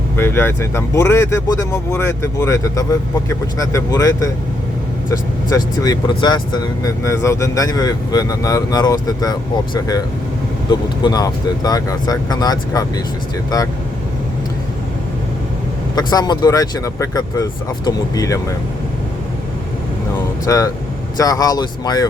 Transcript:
Виявляється, вони там бурити, будемо бурити, бурити. Та ви поки почнете бурити, це ж цілий процес, це не за один день ви наростите обсяги добутку нафти, так? А це канадська в більшості, так. Так само, до речі, наприклад, з автомобілями. Ну, ця галузь має